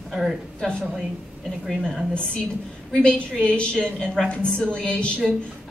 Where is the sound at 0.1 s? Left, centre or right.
Centre.